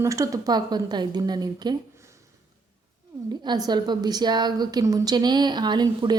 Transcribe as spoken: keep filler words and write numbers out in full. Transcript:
ಅಷ್ಟು ತುಪ್ಪ ಹಾಕ್ಕೊತಾ ಇದ್ದೀನಿ ನಾನು ಇದಕ್ಕೆ. ಅದು ಸ್ವಲ್ಪ ಬಿಸಿ ಆಗೋಕ್ಕಿಂತ ಮುಂಚೆಯೇ ಹಾಲಿನ ಪುಡಿ.